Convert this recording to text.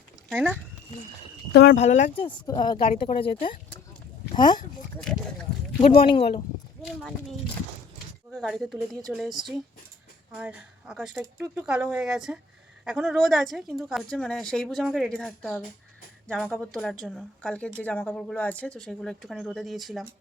তাই না? তোমার ভালো লাগছে গাড়িতে করে যেতে? হ্যাঁ, গুড মর্নিং বলো। ওকে গাড়িতে তুলে দিয়ে চলে এসেছি। আর আকাশটা একটু একটু কালো হয়ে গেছে, এখনও রোদ আছে কিন্তু হচ্ছে মানে সেই বুঝে আমাকে রেডি থাকতে হবে জামা কাপড় তোলার জন্য। কালকের যে জামা কাপড়গুলো আছে তো সেগুলো একটুখানি রোদে দিয়েছিলাম।